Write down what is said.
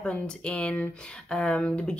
Happened in the